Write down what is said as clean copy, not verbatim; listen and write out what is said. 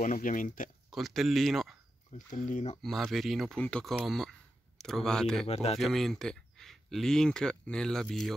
Ovviamente. Coltellino. Coltellino. Maverino.com. Trovate Maverino, guardate. Ovviamente link nella bio.